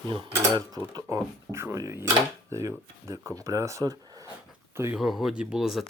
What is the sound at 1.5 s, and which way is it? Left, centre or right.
Speech, right.